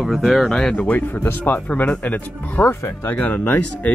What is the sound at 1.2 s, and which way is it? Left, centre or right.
Speech, left.